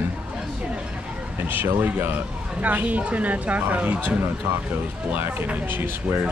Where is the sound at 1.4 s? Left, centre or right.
Right.